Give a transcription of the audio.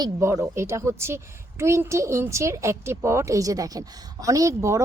বড়, এটা হচ্ছে 20 ইঞ্চের একটি পট। এই যে দেখেন অনেক বড়।